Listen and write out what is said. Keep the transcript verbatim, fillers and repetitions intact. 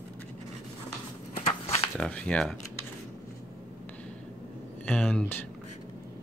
Stuff, yeah. And.